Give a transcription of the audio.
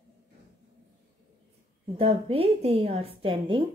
The way they are standing.